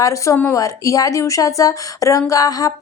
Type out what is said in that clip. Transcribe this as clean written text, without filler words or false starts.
सोमवार. या दिवसाचा रंग हा.